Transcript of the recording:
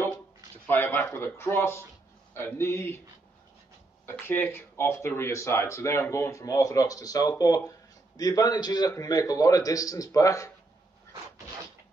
Up to fire back with a cross, a knee, a kick off the rear side. So there I'm going from orthodox to southpaw. The advantage is I can make a lot of distance back.